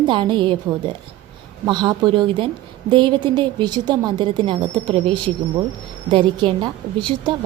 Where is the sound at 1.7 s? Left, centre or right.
Centre.